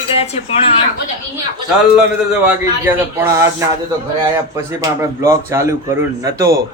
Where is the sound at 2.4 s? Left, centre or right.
Centre.